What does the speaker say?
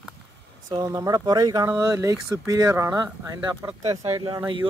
So നമ്മുടെ പുറകിൽ കാണുന്നത് ലേക്ക് സുപ്പീരിയർ ആണ്. അതിന്റെ അപ്പുറത്തെ സൈഡിലാണ്.